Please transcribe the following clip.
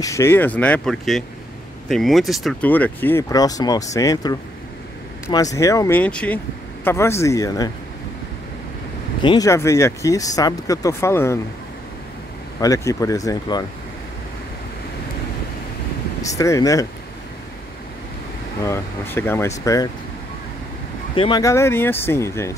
Cheias, né? Porque tem muita estrutura aqui, próximo ao centro, mas realmente tá vazia, né? Quem já veio aqui sabe do que eu tô falando. Olha aqui, por exemplo, olha. Estranho, né? Ó, vou chegar mais perto. Tem uma galerinha assim, gente.